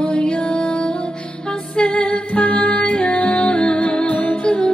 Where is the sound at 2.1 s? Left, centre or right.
Left.